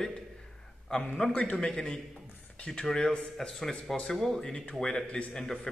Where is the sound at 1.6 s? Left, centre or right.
Left.